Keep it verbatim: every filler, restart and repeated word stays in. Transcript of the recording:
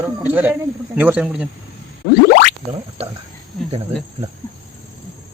കുടിച്ചതല്ലേ? ഇനി കുറച്ച് നേരം കുടിച്ചു. ഇതാണ്. ഇതാണ്.